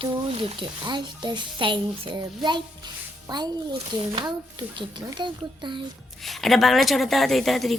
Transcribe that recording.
Two little eyes that shine so bright. One little mouth to kiss mother good night. একটা বাংলা ছড়া তাড়াতাড়ি তাড়াতাড়ি।